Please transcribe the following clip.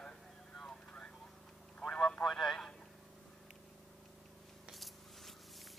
41.8.